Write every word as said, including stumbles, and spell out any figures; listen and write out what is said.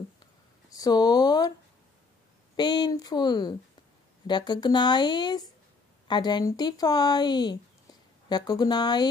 Sore, painful. Recognize, identify. Recognize.